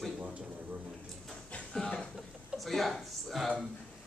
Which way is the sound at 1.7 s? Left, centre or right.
Centre.